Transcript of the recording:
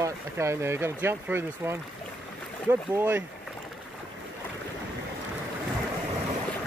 Right, okay, now you've got to jump through this one. Good boy.